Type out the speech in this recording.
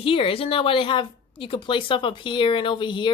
Here, isn't that why they have, you could play stuff up here and over here?